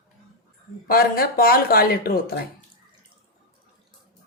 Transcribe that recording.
பாருங்கள், பால் 1/4 லிட்டர் ஊற்றுறேன்.